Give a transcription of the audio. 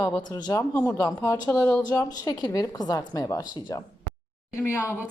Batıracağım. Hamurdan parçalar alacağım. Şekil verip kızartmaya başlayacağım. Elimi yağ.